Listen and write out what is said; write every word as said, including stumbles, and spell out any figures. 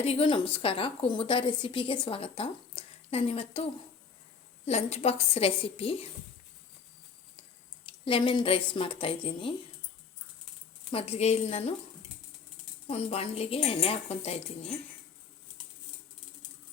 ಎಲ್ಲರಿಗೂ ನಮಸ್ಕಾರ. ಕುಮುದ ರೆಸಿಪಿಗೆ ಸ್ವಾಗತ. ನಾನಿವತ್ತು lunch box recipe lemon rice ಮಾಡ್ತಾಯಿದ್ದೀನಿ. ಮೊದಲಿಗೆ ಇಲ್ಲಿ ನಾನು ಒಂದು ಬಾಣಲಿಗೆ ಎಣ್ಣೆ ಹಾಕ್ಕೊತಾ ಇದ್ದೀನಿ.